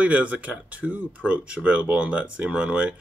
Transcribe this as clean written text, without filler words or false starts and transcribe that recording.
There's a Cat 2 approach available on that same runway.